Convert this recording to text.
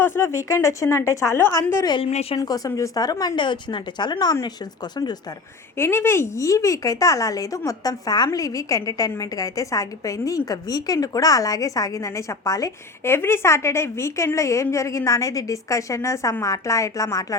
హౌస్లో వీకెండ్ వచ్చిందంటే చాలు అందరూ ఎలిమినేషన్ కోసం చూస్తారు, మండే వచ్చిందంటే చాలు నామినేషన్స్ కోసం చూస్తారు. ఎనీవే ఈ వీక్ అయితే అలా లేదు, మొత్తం ఫ్యామిలీ వీక్ ఎంటర్టైన్మెంట్గా అయితే సాగిపోయింది. ఇంకా వీకెండ్ కూడా అలాగే సాగిందనే చెప్పాలి. ఎవ్రీ సాటర్డే వీకెండ్లో ఏం జరిగింది అనేది డిస్కషన్, సమ్ అట్లా ఇట్లా.